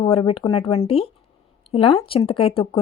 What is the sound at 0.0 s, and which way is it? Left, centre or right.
Speech, left.